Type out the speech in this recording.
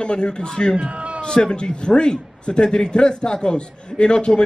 Who consumed 73 tacos in 8 minutos.